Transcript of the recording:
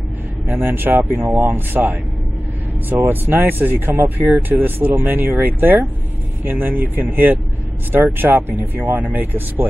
and then chopping alongside. So what's nice is you come up here to this little menu right there, and then you can hit start chopping if you want to make a split.